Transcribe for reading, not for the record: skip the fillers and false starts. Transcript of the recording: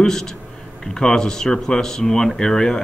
Could cause a surplus in one area.